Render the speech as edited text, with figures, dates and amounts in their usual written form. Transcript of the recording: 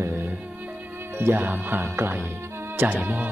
อ ยามห่างไกลใจมอ